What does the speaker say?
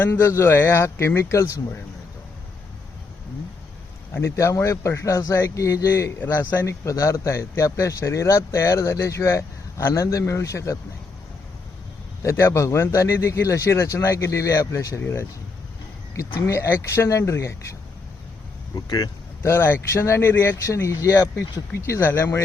आनंद जो आहे हा केमिकल्समुळे मिळतो. आणि त्यामुळे प्रश्न असा आहे की हे जे रासायनिक पदार्थ आहेत ते आपल्या शरीरात तयार झाल्याशिवाय आनंद मिळू शकत नाही. तर त्या भगवंतांनी देखील अशी रचना केलेली आहे आपल्या शरीराची की तुम्ही action and reaction. तर ॲक्शन आणि रिॲक्शन ही जी आपली चुकीची झाल्यामुळे.